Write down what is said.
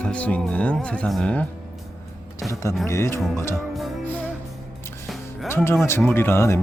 살 수 있는 세상을 찾았다는 게 좋은 거죠. 천정은 직물이라.